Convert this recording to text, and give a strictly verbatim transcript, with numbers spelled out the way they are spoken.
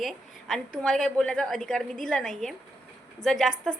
आहे आणि तुम्हाला काही बोलण्याचा अधिकार मी दिला नाही आहे. जर जास्तच.